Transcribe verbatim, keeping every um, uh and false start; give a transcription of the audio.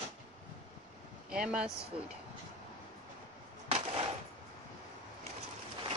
Emma's Food.